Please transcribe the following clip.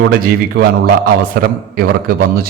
ജീവിക്കുവാനുള്ള അവസരം ഇവർക്ക് വന്നു.